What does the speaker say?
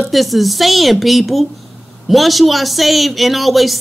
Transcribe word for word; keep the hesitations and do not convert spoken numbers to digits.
This is saying, people. Once you are saved and always.